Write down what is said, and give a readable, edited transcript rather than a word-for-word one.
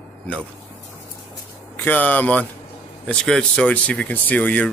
No. Come on. Let's go outside, see if we can see all your